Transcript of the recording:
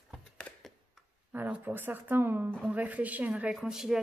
Alors pour certains, on réfléchit à une réconciliation.